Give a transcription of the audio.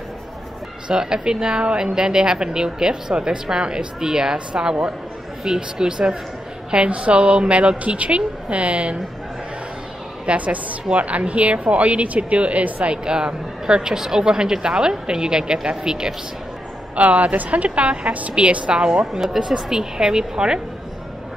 So every now and then they have a new gift. So this round is the Star Wars free exclusive Han Solo metal keychain, and that's just what I'm here for. All you need to do is like purchase over $100, then you can get that free gifts. This $100 has to be a Star Wars. This is the Harry Potter.